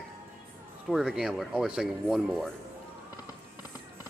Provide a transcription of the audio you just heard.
Story of a gambler, always saying one more.